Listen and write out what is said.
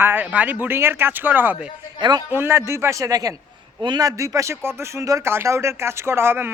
ভারী বুডিংয়ের কাজ করা হবে। এবং ওনার দুই পাশে দেখেন, ওনার দুই পাশে কত সুন্দর কাট আউটের কাজ করা হবে।